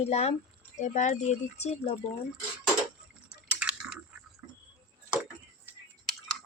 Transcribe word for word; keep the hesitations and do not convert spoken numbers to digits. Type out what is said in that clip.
নিলাম। এবার দিয়ে দিচ্ছি লবণ।